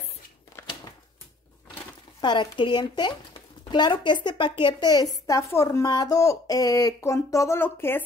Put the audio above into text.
Para cliente. Claro que este paquete está formado con todo lo que es.